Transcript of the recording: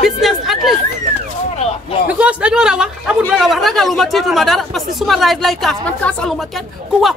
Business at least, because dañu war a wax, amul war a wax. Ragaluma, tiituma dara, parce que suma right lay kaas. Man kaasaluma kenn ku wax.